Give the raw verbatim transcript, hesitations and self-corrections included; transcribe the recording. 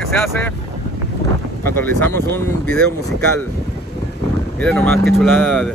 Se hace cuando realizamos un video musical. Miren nomás qué chulada.